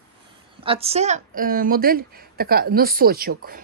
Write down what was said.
А це модель така носочок.